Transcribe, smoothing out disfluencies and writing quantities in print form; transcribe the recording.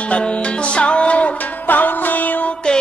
Tình sâu bao nhiêu.